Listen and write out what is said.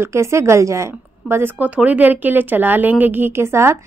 हल्के से गल जाएं। बस इसको थोड़ी देर के लिए चला लेंगे घी के साथ।